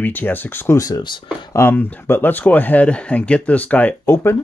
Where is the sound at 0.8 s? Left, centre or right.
Left.